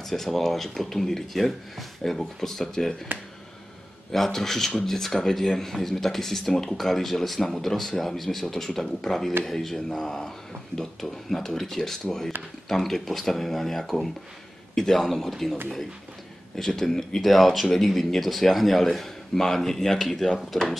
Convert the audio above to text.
Sa volala, že Potulný rytier, lebo v podstate ja trošičku decka vediem, my sme taký systém odkúkali, že lesná múdrosť, a my sme si ho trošku tak upravili, hej, že na to rytierstvo, hej, že tam to je postavené na nejakom ideálnom hrdinovi, hej. Hej, že ten ideál človek nikdy nedosiahne, ale má nejaký ideál, ku ktorému